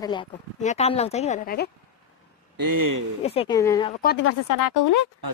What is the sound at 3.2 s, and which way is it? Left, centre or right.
Speech, centre.